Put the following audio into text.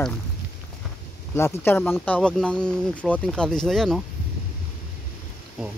Lucky Charm ang tawag ng floating cottage na yan, oh. Oh.